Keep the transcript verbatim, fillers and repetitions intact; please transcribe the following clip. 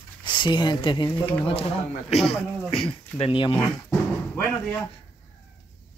Sí, gente, fíjense que nosotros veníamos. Buenos días.